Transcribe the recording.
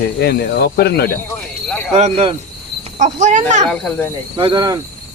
Of করেন না ওইটা। দাঁড়ান দাঁড়ান। অফ করেন না। লাল খাল দেয় নাই। ভাই দাঁড়ান।